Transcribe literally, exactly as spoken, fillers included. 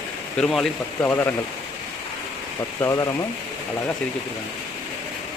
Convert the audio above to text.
பெருமாளின் பத்து அவதாரங்கள், பத்து அவதாரமும் அழகாக செதுக்கி வச்சுருக்காங்க.